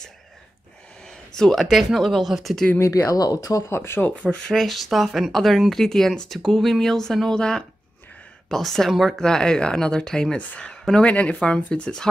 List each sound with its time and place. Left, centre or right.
1.0 s speech: centre
2.8 s speech: left
3.6 s speech: left
4.5 s speech: centre